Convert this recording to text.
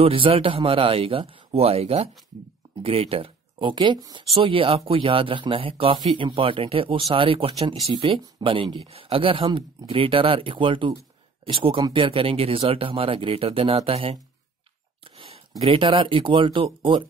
Result हमारा आएगा वो आएगा ग्रेटर। ओके, सो ये आपको याद रखना है, काफी इंपॉर्टेंट है और सारे क्वेश्चन इसी पे बनेंगे। अगर हम greater are equal to इसको कंपेयर करेंगे, रिजल्ट हमारा ग्रेटर देन आता है। Greater are equal to और